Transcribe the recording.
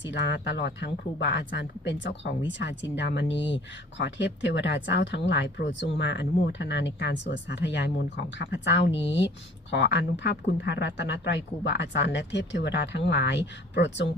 ศิลา ตลอดทั้งครูบาอาจารย์ผู้เป็นเจ้าของวิชาจินดามณี ขอเทพเทวดาเจ้าทั้งหลายโปรดจงมาอนุโมทนาในการสวดสาธยายมนต์ของข้าพเจ้านี้ ขออานุภาพคุณพระรัตนตรัย ครูบาอาจารย์และเทพเทวดาทั้งหลาย โปรดจง